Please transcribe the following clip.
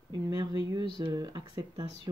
Une merveilleuse acceptation.